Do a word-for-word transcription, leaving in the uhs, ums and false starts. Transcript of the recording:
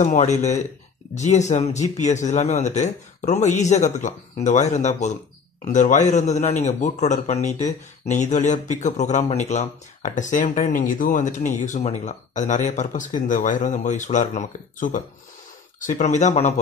Module, GSM, GPS இதெல்லாமே வந்துட்டு ரொம்ப ஈஸியாக கற்றுக்கலாம். இந்த ஒயர் இருந்தால் போதும். இந்த ஒயர் இருந்ததுன்னா நீங்கள் பூட் லோடர் பண்ணிவிட்டு நீங்கள் இது வழியாக பிக்கப் ப்ரோக்ராம் பண்ணிக்கலாம். At the same time நீங்கள் இதுவும் வந்துட்டு நீங்கள் யூஸும் பண்ணிக்கலாம். அது நிறைய பர்பஸ்க்கு இந்த ஒயர் வந்து ரொம்ப யூஸ்ஃபுல்லாக இருக்கும் நமக்கு. சூப்பர். ஸோ இப்போ நம்ம இதான் பண்ண போகிறோம்.